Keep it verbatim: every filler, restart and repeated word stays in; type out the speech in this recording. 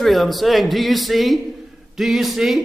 Israel and saying, do you see? Do you see?